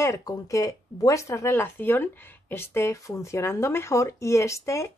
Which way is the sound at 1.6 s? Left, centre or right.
Left.